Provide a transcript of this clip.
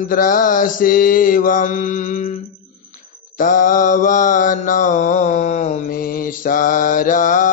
शिवं तव नौमि।